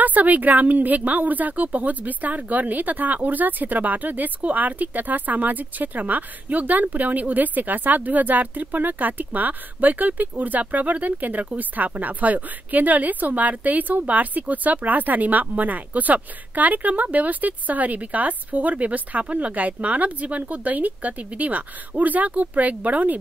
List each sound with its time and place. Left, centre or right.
0.0 s a woman's voice: right